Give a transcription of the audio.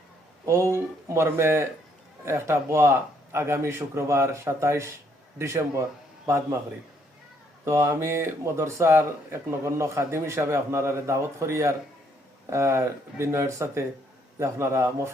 অউ মর্মে একটা বওয়া আগামী শুক্রবার 27 ডিসেম্বর বাদ মাগরিব। তো আমি মাদ্রাসার এক নগণ্য খাদিম হিসাবে আপনারারে দাওয়াত করিয়ার বিনয়ের সাথে যে আপনারা।